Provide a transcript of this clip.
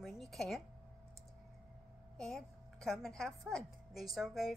When you can, and come and have fun. These are very